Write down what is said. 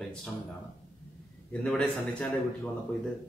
ഇൻസ്ട്രുമെന്റാണ്. ഇന്നിവിടെ സണ്ണിച്ചാന്റെ വീട്ടിൽ വന്നപ്പോൾ ഇത്